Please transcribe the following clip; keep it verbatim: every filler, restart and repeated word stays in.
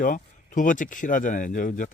두 번째 킬 하잖아요. 이제, 이제.